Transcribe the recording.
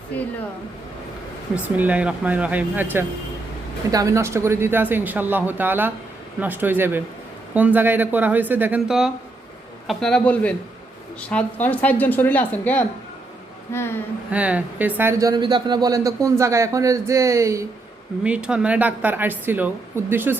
ছিল। বিসমিল্লাহির রহমানির রহিম। আচ্ছা, এটা আমি নষ্ট করে দিতে আছি, ইনশাআল্লাহ তাআলা নষ্ট হয়ে যাবে। কোন জায়গায় এটা করা হয়েছে দেখেন তো, আপনারা বলবেন। 7 জন শরীরে আছেন কেন? হ্যাঁ। হ্যাঁ, এই 4 জনের ভিতরে আপনারা বলেন তো কোন জায়গায় এখন যে মিঠন মানে ডাক্তার আসছিল, উদ্দেশ্য।